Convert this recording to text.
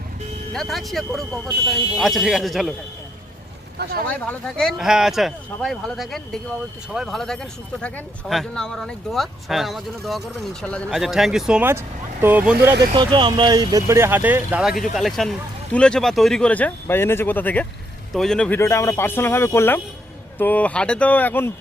না থাক, সে করুক, অবশ্য আমি বলবো। আচ্ছা ঠিক আছে, চলো। আর সবাই ভালো থাকেন। হ্যাঁ আচ্ছা। সবাই ভালো থাকেন, দেখি বাবু একটু, সবাই ভালো থাকেন, সুস্থ থাকেন, সবার জন্য আমার অনেক দোয়া, সবাই আমার জন্য দোয়া করবেন ইনশাআল্লাহ যেন। আচ্ছা, thank you so much. তো বন্ধুরা দেখতে পাচ্ছ, আমরা এই বেতবাড়িয়া হাটে দাদা কিছু কালেকশন তুলেছে বা তৈরি করেছে বা এনেছে কোথা থেকে, তো ওই জন্য ভিডিওটা আমরা পার্সোনালভাবে করলাম। তো হাটে তো এখন।